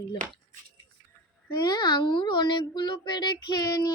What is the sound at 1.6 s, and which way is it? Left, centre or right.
A child's voice, left.